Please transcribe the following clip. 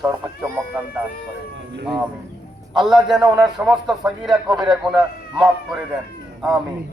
সর্বোচ্চ মকাম দান করেন, আমিন। আল্লাহ যেন ওনার সমস্ত সগীরা কবিরা গুনাহ মাফ করে দেন, আমিন।